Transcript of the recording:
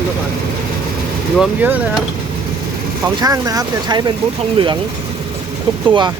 ดูก่อน รวมเยอะเลยครับ ของช่างนะครับจะใช้เป็นบูททองเหลือง ทุกตัว